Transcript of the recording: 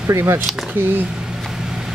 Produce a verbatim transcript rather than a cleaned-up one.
Pretty much the key.